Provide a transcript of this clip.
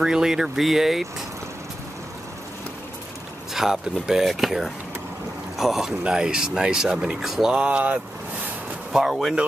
3-liter V8. Let's hop in the back here. Oh, nice, nice ebony cloth. Power windows.